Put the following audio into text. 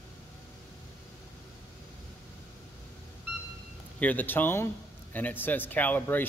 Hear the tone, and it says calibration.